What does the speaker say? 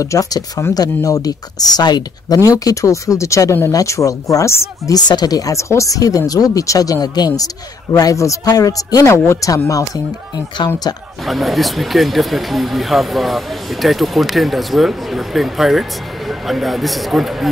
Drafted from the Nordic side. The new kit will field the Kyadondo natural grass this Saturday as host Heathens will be charging against rivals Pirates in a water-mouthing encounter. And this weekend definitely we have a title contender as well. We're playing Pirates, and this is going to be